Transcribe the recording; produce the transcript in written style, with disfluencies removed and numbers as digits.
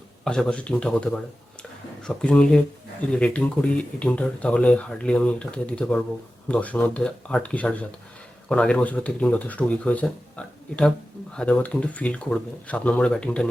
আশেপাশে টিমটা হতে পারে। সব কিছু মিলিয়ে যদি রেটিং করি এই টিমটার, তাহলে হার্ডলি আমি এটাতে দিতে পারবো 10-এর মধ্যে 8 কি 7.5, কারণ আগের বছরের থেকে টিম যথেষ্ট উইক হয়েছে। আর এটা হায়দ্রাবাদ কিন্তু ফিল করবে 7 নম্বরে ব্যাটিংটা।